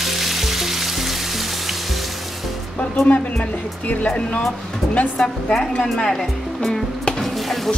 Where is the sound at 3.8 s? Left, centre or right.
Left.